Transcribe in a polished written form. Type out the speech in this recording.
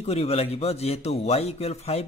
কৰিব লাগিব? যিহেতু y equal 5।